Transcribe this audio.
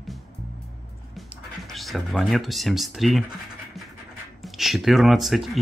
62 нету, 73, 14.